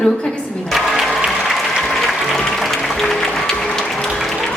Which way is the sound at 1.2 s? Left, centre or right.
Centre.